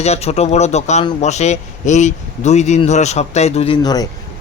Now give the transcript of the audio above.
ছোট বড় দোকান বসে এই 2 দিন ধরে, সপ্তাহে 2 দিন ধরে।